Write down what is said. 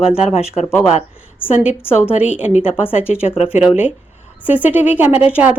हवालदार भास्कर पवार, संदीप चौधरी यांनी तपासाचे चक्र फिरवले. सीसीटीव्ही कॅमेऱ्याच्या.